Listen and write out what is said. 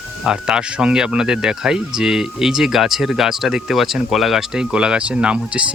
আর তার সঙ্গে আপনাদের দেখাই যে এই যে গাছটা দেখতে পাচ্ছেন, কলা গাছটা, এই কলা গাছের নাম হচ্ছে।